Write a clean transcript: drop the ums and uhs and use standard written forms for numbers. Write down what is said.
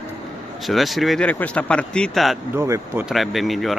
Se dovessi rivedere questa partita, dove potrebbe migliorare?